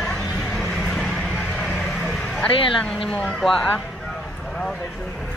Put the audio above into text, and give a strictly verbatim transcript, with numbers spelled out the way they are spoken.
Ari na lang nimo kuha ah.